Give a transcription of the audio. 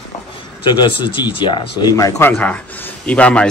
这个是技嘉，所以买矿卡一般买。